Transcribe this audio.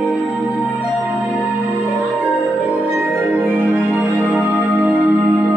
(no speech)